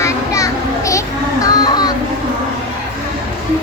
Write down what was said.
ดัง TikTok.